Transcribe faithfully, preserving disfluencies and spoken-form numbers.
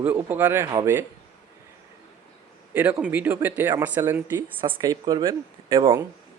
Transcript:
উপকারে হবে। এরকম ভিডিও পেতে আমার চ্যানেলটি সাবস্ক্রাইব করবেন এবং।